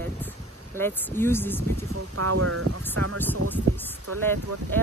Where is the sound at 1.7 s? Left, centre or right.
Right.